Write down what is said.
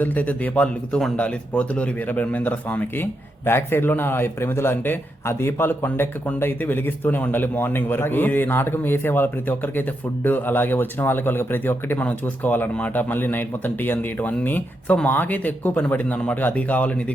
అయితే దీపాలు వెలుగుతూ ఉండాలి పోతులూరి వీరబ్రహ్మేంద్ర స్వామికి. బ్యాక్ సైడ్ లో ప్రమిదలు అంటే ఆ దీపాలు కొండెక్కకుండా అయితే వెలిగిస్తూనే ఉండాలి మార్నింగ్ వరకు. ఈ నాటకం వేసే వాళ్ళ ప్రతి ఒక్కరికి అయితే ఫుడ్, అలాగే వచ్చిన వాళ్ళకి ప్రతి ఒక్కటి మనం చూసుకోవాలన్నమాట. మళ్ళీ నైట్ మొత్తం టీ అంది ఇటువన్నీ. సో మాకైతే ఎక్కువ పని పడింది అనమాట. అది కావాలని ఇది.